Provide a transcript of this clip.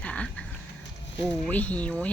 ค่ะ โอ้ย หิว